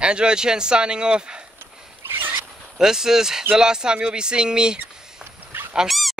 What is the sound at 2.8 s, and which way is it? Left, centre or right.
Speech, centre.